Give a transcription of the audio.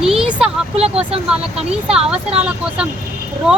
కనీస హక్కుల కోసం, వాళ్ళ కనీస అవసరాల కోసం.